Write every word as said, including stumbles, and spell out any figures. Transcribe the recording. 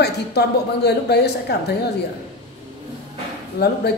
Vậy thì toàn bộ mọi người lúc đấy sẽ cảm thấy là gì ạ? Là lúc đấy.